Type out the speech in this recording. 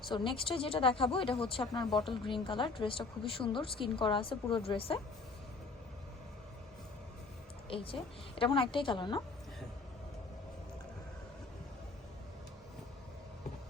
So নেক্সটে যেটা দেখাবো এটা হচ্ছে আপনার bottle green colour. ড্রেসটা খুবই সুন্দর, স্কিন করা আছে পুরো ড্রেসে। এই যে এটা মনে হয় একটাই কালার না? হ্যাঁ।